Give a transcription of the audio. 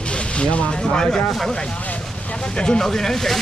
你要吗？来家。